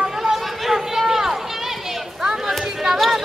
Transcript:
Vamos, chica, vamos.